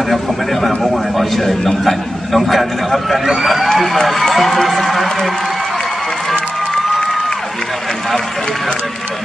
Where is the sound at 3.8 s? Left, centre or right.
Centre.